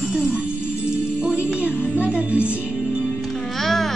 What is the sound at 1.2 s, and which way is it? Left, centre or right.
Music, right.